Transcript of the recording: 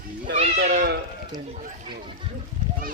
त्यानंतर.